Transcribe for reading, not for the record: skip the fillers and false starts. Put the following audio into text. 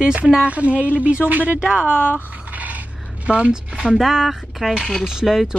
Het is vandaag een hele bijzondere dag. Want vandaag krijgen we de sleutel.